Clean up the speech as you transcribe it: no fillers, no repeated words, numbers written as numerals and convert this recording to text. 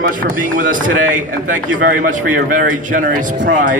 Much for being with us today, and thank you very much for your very generous prize.